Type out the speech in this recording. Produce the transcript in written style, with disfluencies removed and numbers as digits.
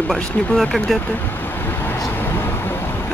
Башня была когда-то.